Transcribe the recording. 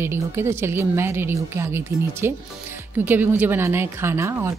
Ready होके। तो चलिए मैं रेडी होके आ गई थी नीचे, क्योंकि अभी मुझे बनाना है खाना और।